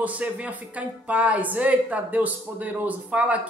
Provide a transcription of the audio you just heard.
Você venha ficar em paz. Eita, Deus poderoso, fala aqui.